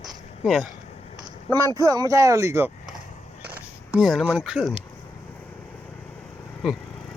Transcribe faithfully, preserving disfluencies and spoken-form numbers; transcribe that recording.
เนี่ย น้ำมันเครื่องไม่ใช่ไฮดรอลิกหรอก เนี่ยน้ำมันเครื่อง นี่